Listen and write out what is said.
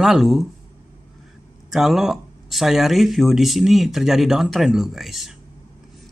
Lalu kalau saya review di sini terjadi downtrend loh guys.